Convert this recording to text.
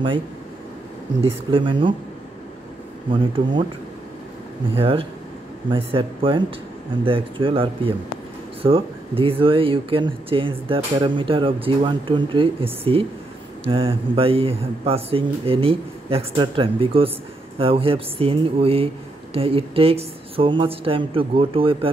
My display menu, monitor mode, here my set point and the actual RPM. So this way you can change the parameter of G120C by passing any extra time, because we have seen it takes so much time to go to a